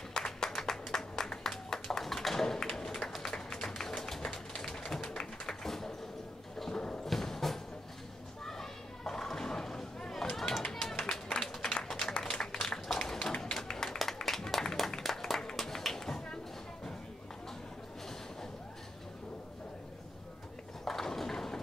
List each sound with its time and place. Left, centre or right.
0.1 s applause: centre
0.5 s clapping: centre
2.7 s a sound: centre
3.2 s tap: centre
5.0 s music: centre
7.1 s music: centre
8.5 s children playing: centre
10.3 s run: centre
11.3 s applause: centre
12.4 s a sound: centre
13.4 s music: centre
15.4 s a sound: centre
20.8 s a sound: centre